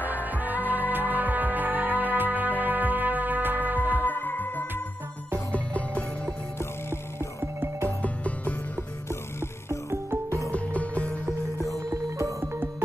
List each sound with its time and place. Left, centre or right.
0.0 s music: left
0.3 s music: right
4.1 s music: left
5.5 s music: left
6.6 s music: left
8.0 s music: left
9.7 s music: right
10.5 s music: left
12.2 s music: right